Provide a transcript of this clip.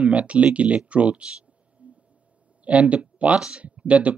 metallic electrodes, and the path that the